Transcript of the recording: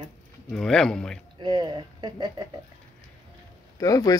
Não é, mamãe? É. Então eu vou.